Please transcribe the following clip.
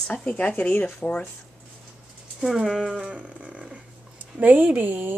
I think I could eat a fourth. Maybe.